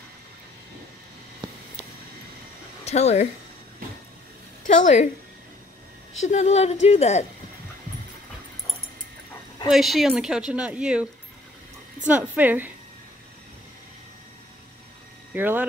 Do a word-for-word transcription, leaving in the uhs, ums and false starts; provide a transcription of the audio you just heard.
Tell her. Tell her. She's not allowed to do that. Why is she on the couch and not you? It's not fair. You're allowed.